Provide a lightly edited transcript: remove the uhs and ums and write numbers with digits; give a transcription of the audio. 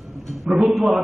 ప్రభుత్వ.